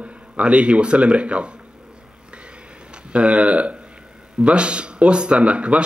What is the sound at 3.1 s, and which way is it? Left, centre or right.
A man's voice, right.